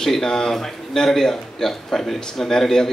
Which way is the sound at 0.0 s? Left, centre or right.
Centre.